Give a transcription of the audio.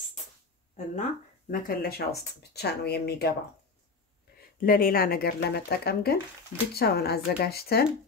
እና መከለሻ ውስጥ ብቻ ነው የሚገባው። ለሌላ ነገር ለመጠቀም ግን ብቻውን አዘጋጅተን።